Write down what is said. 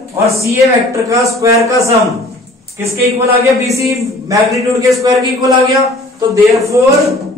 और सी ए वेक्टर का स्क्वायर का सम किसके इक्वल आ गया? बीसी मैग्नीट्यूड के स्क्वायर के इक्वल आ गया। तो देयरफॉर।